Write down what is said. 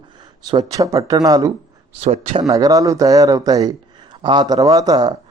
స్వచ్ఛ పట్టణాలు, స్వచ్ఛ నగరాలు తయారవుతాయి. ఆ తర్వాత.